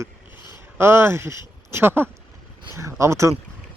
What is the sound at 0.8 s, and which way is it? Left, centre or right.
Speech, right.